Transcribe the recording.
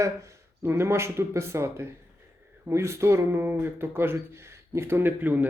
Ну, нема що тут писати. В мою сторону, як то кажуть, ніхто не плюне.